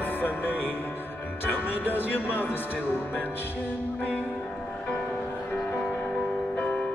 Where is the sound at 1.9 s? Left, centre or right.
Left.